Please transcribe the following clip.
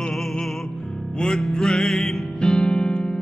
Wood grain.